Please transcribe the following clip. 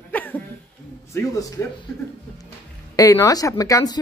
Sicher das Clip? Ey, na, ich hab mir ganz viel.